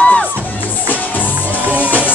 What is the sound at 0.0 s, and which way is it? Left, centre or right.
Music, left.